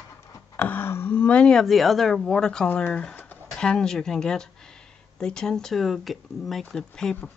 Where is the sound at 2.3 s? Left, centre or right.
Centre.